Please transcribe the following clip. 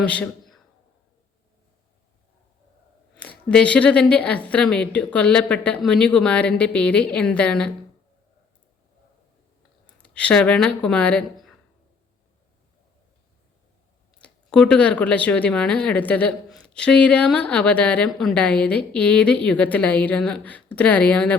വംശം. ദശരഥന്റെ അസ്ത്രമേറ്റു കൊല്ലപ്പെട്ട മുനികുമാരന്റെ പേര് എന്താണ്? ശ്രവണകുമാരൻ. കൂട്ടുകാർക്കുള്ള ചോദ്യമാണ് അടുത്തത്. ശ്രീരാമ അവതാരം ഉണ്ടായത് ഏത് യുഗത്തിലായിരുന്നു? ഉത്തരം അറിയാവുന്ന